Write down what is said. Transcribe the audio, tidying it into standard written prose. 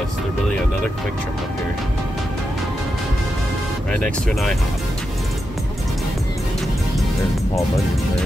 They're building another QuikTrip up here. Right next to an IHOP. There's Paul Bunyan.